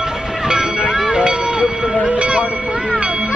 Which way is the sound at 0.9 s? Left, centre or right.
Right.